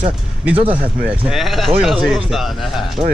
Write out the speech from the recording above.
Niin tota sä et myy, eiks niin? Toi on siisti. Toi.